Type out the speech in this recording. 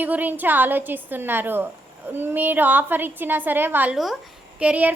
గురించి ఆలోచిస్తున్నారు. మీరు ఆఫర్ ఇచ్చినా సరే వాళ్ళు కెరియర్.